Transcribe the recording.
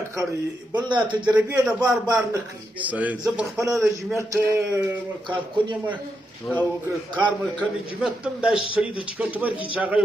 کړی، بل دا تجربې د بار بار نه کوي. زه په خپله د جمعیت کارکن یم او کار مې کوي. جمعیت هم داسې سړي ته ټکټ ورکړي چې هغه.